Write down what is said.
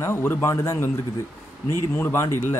ஒரு பாண்டு தான் இங்கே வந்திருக்குது, மீதி 3 பாண்டு இல்லை.